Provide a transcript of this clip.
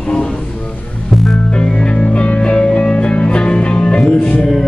This